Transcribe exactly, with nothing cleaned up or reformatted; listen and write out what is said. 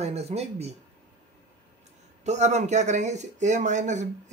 Minus में B. तो अब हम क्या करेंगे, इस ए माइनस।